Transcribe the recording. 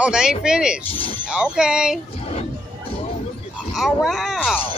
Oh, they ain't finished. Okay. Oh, wow.